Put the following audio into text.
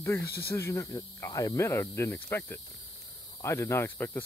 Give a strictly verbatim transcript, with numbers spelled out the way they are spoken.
Biggest decision ever. I admit I didn't expect it. I did not expect this.